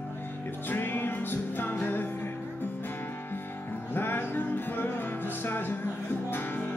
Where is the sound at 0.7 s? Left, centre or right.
Left.